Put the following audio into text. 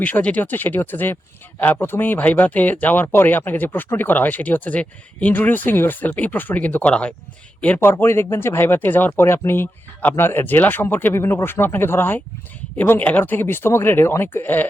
বিষয় যেটি হচ্ছে সেটি হচ্ছে যে প্রথমেই ভাইভাতে যাওয়ার পরে আপনাকে যে প্রশ্নটি করা হয় সেটি হচ্ছে যে ইন্ট্রোডিউসিং ইয়োরসেলফ, এই প্রশ্নটি কিন্তু করা হয়। এরপরপরই দেখবেন যে ভাইভাতে যাওয়ার পরে আপনি আপনার জেলা সম্পর্কে বিভিন্ন প্রশ্ন আপনাকে ধরা হয় এবং 11 থেকে 20তম গ্রেডের অনেক।